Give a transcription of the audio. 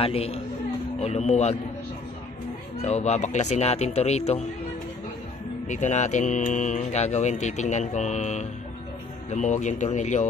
O lumuwag. So babaklasin natin to rito. Dito natin gagawin, titingnan kung lumuwag yung tornilyo.